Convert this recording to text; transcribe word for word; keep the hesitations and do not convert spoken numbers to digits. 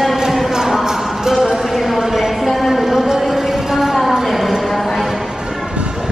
お客様はどうぞお急ぎの上、白根部搭乗手続きカウンターまでお越しください。